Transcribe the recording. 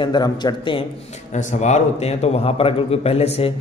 अंदर हम चढ़ते हैं, सवार होते हैं, तो वहाँ पर अगर कोई पहले से।